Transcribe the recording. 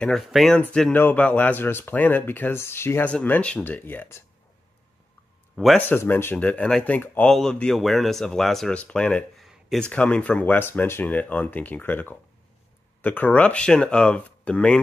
And her fans didn't know about Lazarus Planet because she hasn't mentioned it yet. Wes has mentioned it, and I think all of the awareness of Lazarus Planet is coming from Wes mentioning it on Thinking Critical. The corruption of the main